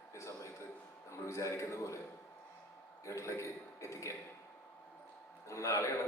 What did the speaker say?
ഈ സമയത്ത് നമ്മൾ വിചാരിക്കുന്ന പോലെ തിയേറ്ററിലേക്ക് എത്തിക്കാൻ. നിങ്ങൾ നാളെയാണ്.